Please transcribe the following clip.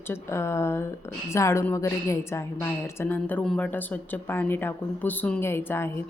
झाडून वगैरे घ्यायचं आहे बाहेरचं. नंतर उंबरठा स्वच्छ पाणी टाकून पुसून घ्यायचं आहे.